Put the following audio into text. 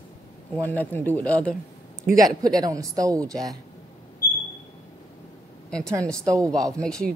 One nothing to do with the other. You got to put that on the stove, Jai. And turn the stove off. Make sure you